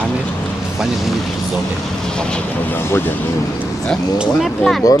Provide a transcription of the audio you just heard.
Tufanye nini vitu zote pamoja. Unangoja nini? Eh? Tumeplan.